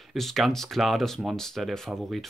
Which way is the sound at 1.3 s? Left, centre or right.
Centre.